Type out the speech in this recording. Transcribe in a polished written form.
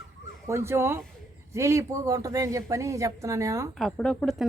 కొంచెం రిలీఫ్గా ఉంటుంది అని చెప్పని చెప్తున్నాను నేను. అప్పుడప్పుడు.